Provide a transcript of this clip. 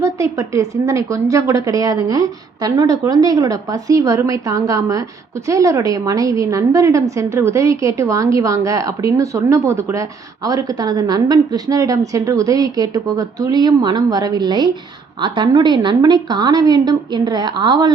செல்வத்தை பற்றிய சிந்தனை கொஞ்சம் கூட கிடையாதுங்க. தன்னோட குழந்தைகளோட பசி வறுமை தாங்காம குசேலருடைய மனைவி நண்பனிடம் சென்று உதவி கேட்டு வாங்கி வாங்க அப்படின்னு சொன்னபோது கூட அவருக்கு தனது நண்பன் கிருஷ்ணரிடம் சென்று உதவி கேட்டு போக துளியும் மனம் வரவில்லை. தன்னுடைய நண்பனை காண வேண்டும் என்ற ஆவல்.